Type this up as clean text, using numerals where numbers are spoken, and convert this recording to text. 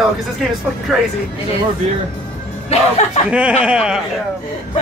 Because this game is fucking crazy. It is. More beer. Oh. Yeah.